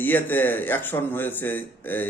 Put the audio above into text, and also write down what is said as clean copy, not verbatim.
ইয়েতে অ্যাকশন হয়েছে।